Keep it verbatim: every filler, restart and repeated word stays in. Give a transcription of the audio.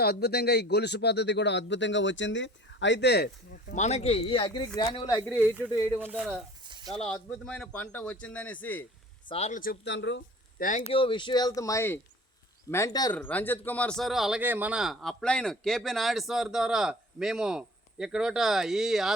అద్భుతంగా ఈ గొలుసు పద్ధతి కూడా అద్భుతంగా వచ్చింది. అయితే మనకి ఈ agri granule agri eighty two eighty one ద్వారా చాలా అద్భుతమైన పంట వచ్చిందనేసి సార్లు చెప్తున్నారు. Thank you, wish you health my mentor Ranjith Kumar sir. అలాగే మన upline KP Naidu sir ద్వారా మేము ఇక్కడ ఈ.